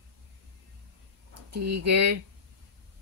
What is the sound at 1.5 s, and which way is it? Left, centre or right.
Speech, right.